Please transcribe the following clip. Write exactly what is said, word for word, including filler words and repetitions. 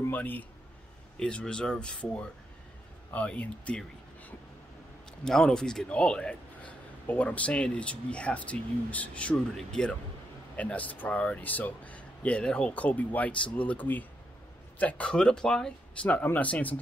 Money is reserved for, uh, in theory. Now, I don't know if he's getting all of that, but what I'm saying is we have to use Schroeder to get him, and that's the priority. So, yeah, that whole Coby White soliloquy, that could apply. It's not. I'm not saying something.